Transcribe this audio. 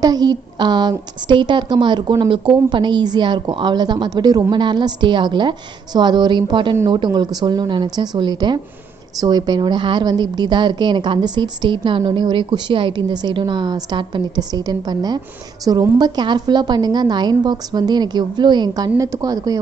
Heat ஸ்ட்ரெயிட்டாக இருக்க மாதிரி இருக்கும், நம்மளுக்கு கோம் பண்ண ஈஸியாக இருக்கும், அவ்வளோதான். மற்றபடி ரொம்ப நேரம்லாம் ஸ்டே ஆகலை. ஸோ அது ஒரு இம்பார்ட்டன்ட் நோட் உங்களுக்கு சொல்லணும்னு நினச்சேன், சொல்லிட்டேன். ஸோ இப்போ என்னோடய ஹேர் வந்து இப்படி தான் இருக்குது. எனக்கு அந்த சைட் ஸ்ட்ரெயிட்டன் ஆனோடனே ஒரே குஷி ஆகிட்டு இந்த சைடும் நான் ஸ்டார்ட் பண்ணிவிட்டேன், ஸ்ட்ரெயிட்டன் பண்ணேன். ஸோ ரொம்ப கேர்ஃபுல்லாக பண்ணுங்கள். அந்த அயன் பாக்ஸ் வந்து எனக்கு எவ்வளோ என் கண்ணத்துக்கும் அதுக்கும்.